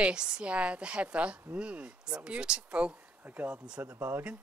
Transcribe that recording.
This, yeah, the heather. It's beautiful. A garden centre bargain.